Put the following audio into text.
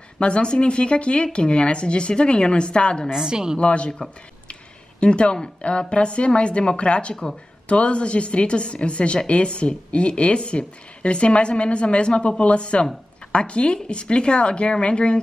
Mas não significa que quem ganha nesse distrito ganhou no estado, né? Sim. Lógico. Então, para ser mais democrático, todos os distritos, ou seja, esse e esse, eles têm mais ou menos a mesma população. Aqui explica gerrymandering.